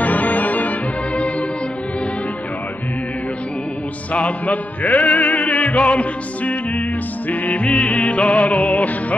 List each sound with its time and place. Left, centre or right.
0.0 s music: left
4.1 s music: left